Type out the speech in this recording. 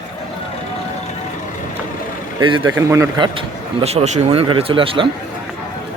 এই যে দেখেন মৈনট ঘাট, আমরা সরাসরি মৈনট ঘাটে চলে আসলাম।